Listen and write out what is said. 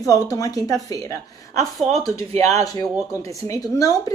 Voltam à quinta-feira. A foto de viagem ou acontecimento não